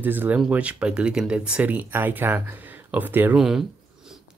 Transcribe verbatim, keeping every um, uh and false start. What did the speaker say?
This language by clicking that setting icon of the room.